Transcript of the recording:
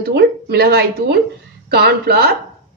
தூள், மிளகாய் தூள், கார்ன்ஃப்ளவர்.